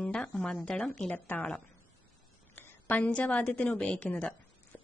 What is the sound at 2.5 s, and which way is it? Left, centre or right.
A woman's voice, left.